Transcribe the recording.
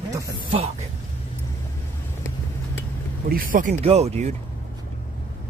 What the fuck? Where do you fucking go, dude?